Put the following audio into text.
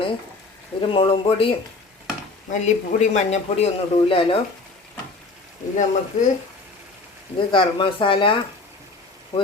ഒരു മുളകും പൊടി, മല്ലിപ്പൊടി, മഞ്ഞപ്പൊടി ഒന്നും ഇടൂലല്ലോ. ഇതിൽ നമുക്ക് ഇത് ഗരം മസാല.